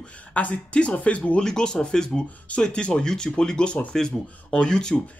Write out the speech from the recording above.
As it is on Facebook, Holy Ghost on Facebook, so it is on YouTube, Holy Ghost on Facebook, on YouTube.